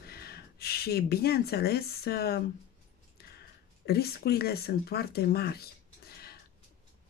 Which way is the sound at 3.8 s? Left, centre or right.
Left.